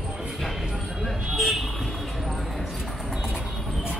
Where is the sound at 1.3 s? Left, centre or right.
Centre.